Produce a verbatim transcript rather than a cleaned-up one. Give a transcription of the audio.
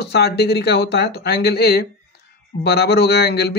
साठ डिग्री का होता है, तो एंगल ए बराबर होगा एंगल बी।